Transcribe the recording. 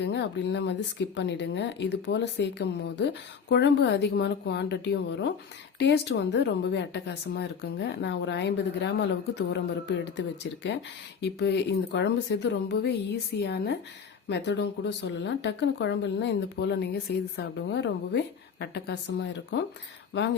அப்படி இல்லைன்னா வந்து ஸ்கிப் பண்ணிவிடுங்க. இது போல் சேர்க்கும் போது குழம்பு அதிகமான குவான்டிட்டியும் வரும், டேஸ்ட் வந்து ரொம்பவே அட்டகாசமாக இருக்குங்க. நான் ஒரு 50 கிராம் அளவுக்கு துவரம் பருப்பு எடுத்து வச்சுருக்கேன். இப்போ இந்த குழம்பு சேர்த்து ரொம்பவே ஈஸியான மெத்தடும் கூட சொல்லலாம். டக்குன்னு குழம்பு இல்லைன்னா இந்த போல் நீங்கள் செய்து சாப்பிடுங்க, ரொம்பவே அட்டகாசமாக இருக்கும். வாங்க.